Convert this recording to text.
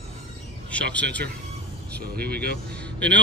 Shock sensor. So here we go. And